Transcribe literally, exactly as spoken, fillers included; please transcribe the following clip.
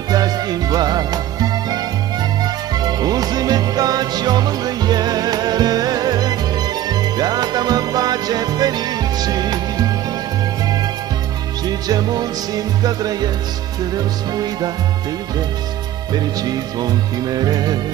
Te-a schimbat. Un zâmbet ca și o mângâiere, viața mă face fericit. Și ce mult simt că trăiesc când îmi spui da, te iubesc, fericiți vom fi mereu.